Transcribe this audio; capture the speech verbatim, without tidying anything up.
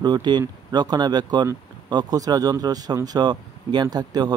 Routine, রক্ষণাবেক্ষণ ও খুচরা যন্ত্রাংশ জ্ঞান থাকতে হবে।